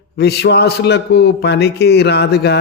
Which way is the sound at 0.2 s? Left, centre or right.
Left.